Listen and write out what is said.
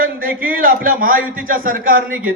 देखील आपल्या महायुतीच्या सरकारने घेतलं.